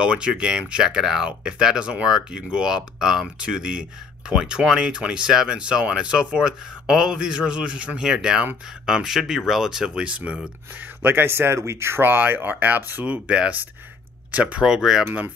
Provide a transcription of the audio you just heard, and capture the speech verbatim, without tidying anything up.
Go into your game, check it out. If that doesn't work, you can go up um, to the point twenty, twenty-seven, so on and so forth. All of these resolutions from here down um, should be relatively smooth. Like I said, we try our absolute best to program them.